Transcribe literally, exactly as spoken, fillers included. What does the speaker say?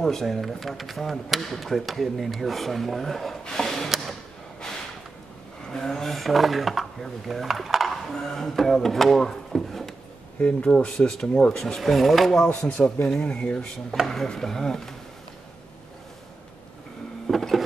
In it. If I can find a paper clip hidden in here somewhere, I'll show you. Here we go. How the drawer, hidden drawer system works. And it's been a little while since I've been in here, so I'm gonna have to hunt.